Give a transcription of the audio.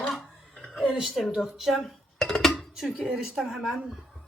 Eriştemi dökeceğim. Çünkü eriştem hemen.